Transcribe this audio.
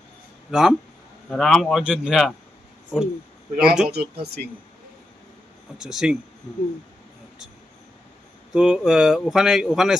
রাম রাম অযোধ্যা। রাম অযোধ্যা সিং। আচ্ছা, সিং। আচ্ছা, তো ওখানে ওখানে।